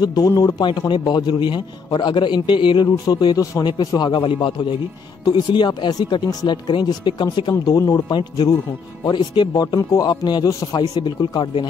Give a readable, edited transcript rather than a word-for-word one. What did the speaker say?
जो दो node point होने बहुत ज़रूरी हैं, और अगर इन पे एरियल रूट्स हो तो ये तो सोने पे सुहागा वाली बात हो जाएगी। तो इसलिए आप ऐसी कटिंग सेलेक्ट करें जिस पे कम से कम दो नोड पॉइंट जरूर हों, और इसके बॉटम को आपने जो सफाई से बिल्कुल काट देना है।